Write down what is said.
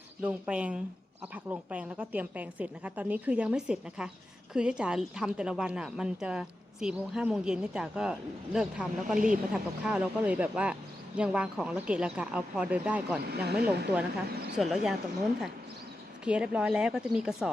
ลงแปลงเอาผักลงแปลงแล้วก็เตรียมแปลงเสร็จนะคะ ตอนนี้คือยังไม่เสร็จนะคะ คือยายจ๋าทำแต่ละวันอ่ะ มันจะ4 โมง 5 โมงเย็นยายจ๋าก็เลิกทำแล้วก็รีบมาทำกับข้าวแล้วก็เลยแบบว่ายังวางของละเกะละกะเอาพอเดินได้ก่อนยังไม่ลงตัวนะคะ ส่วนล้อยางตรงนู้นค่ะ เคลียร์เรียบร้อยแล้วก็จะมีกระสอบ